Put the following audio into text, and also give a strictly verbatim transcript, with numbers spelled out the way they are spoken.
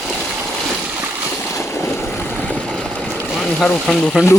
પાણી સારું ઠંડુ ઠંડુ.